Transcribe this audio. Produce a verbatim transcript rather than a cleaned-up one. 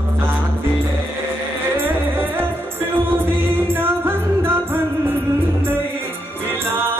साथीले पिउँदिन भन्दा भन्दै।